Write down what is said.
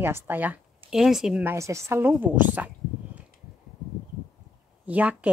Ja ensimmäisessä luvussa.